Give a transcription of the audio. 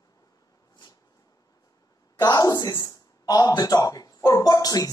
Causes of the topic. For what reason?